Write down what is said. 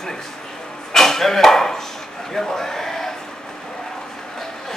Nichts.